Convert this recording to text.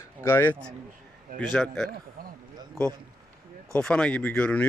Gayet güzel. Kofana gibi görünüyor.